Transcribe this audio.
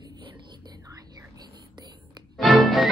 And he did not hear anything.